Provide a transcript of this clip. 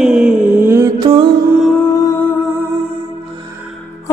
तुम।